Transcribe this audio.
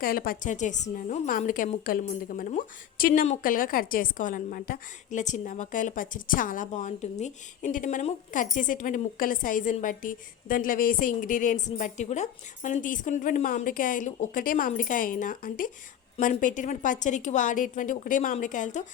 కాయల పచ్చడి చేస్తున్నాను. మామిడికాయ ముక్కలు ముందుగా మనము చిన్న ముక్కలుగా కట్ చేసుకోవాలన్నమాట. ఇలా చిన్న ఆవకాయల పచ్చడి చాలా బాగుంటుంది. ఏంటంటే మనము కట్ చేసేటువంటి ముక్కల సైజుని బట్టి, దాంట్లో వేసే ఇంగ్రీడియంట్స్ని బట్టి కూడా మనం తీసుకున్నటువంటి మామిడికాయలు ఒకటే మామిడికాయ అయినా, అంటే మనం పెట్టేటువంటి పచ్చడికి వాడేటువంటి ఒకటే మామిడికాయలతో.